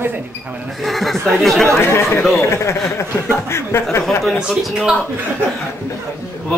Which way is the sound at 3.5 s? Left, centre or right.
Left.